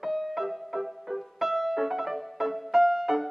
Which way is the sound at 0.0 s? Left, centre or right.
Centre.